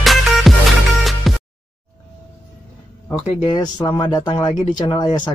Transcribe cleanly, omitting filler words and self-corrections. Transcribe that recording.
Oke guys, selamat datang lagi di channel Ayasa.